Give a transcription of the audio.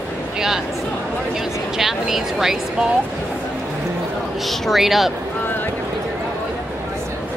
I got some Japanese rice ball. Straight up.